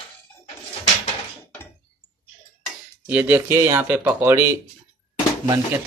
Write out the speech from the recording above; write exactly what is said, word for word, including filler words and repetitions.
ये देखिए यहाँ पे पकौड़ी बनके।